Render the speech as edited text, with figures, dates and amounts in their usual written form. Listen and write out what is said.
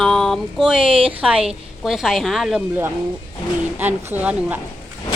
อมกล้วยไข่ กล้วยไข่หาเริ่มเหลืองหวีอันเครือนึ่งละ